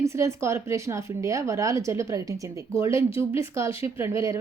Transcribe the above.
Insurance corporation of India వరాలు జల్లు ప్రకటించింది. Golden Jubilee scholarship 2020.